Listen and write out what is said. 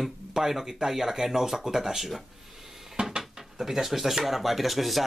Painokin tämän jälkeen nousta, kun tätä syö. Että pitäisikö sitä syödä vai pitäisikö se.